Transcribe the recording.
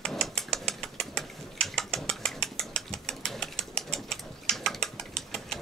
(no speech)